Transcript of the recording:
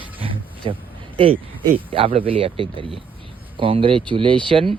ચલો. એ આપણે પેલી એક્ટિંગ કરીએ. કોંગ્રેચ્યુલેશન.